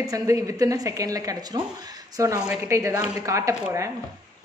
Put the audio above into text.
வந்து வித்தின் செகண்டில் கிடச்சிரும். ஸோ நான் உங்ககிட்ட இதை தான் வந்து காட்ட போகிறேன்.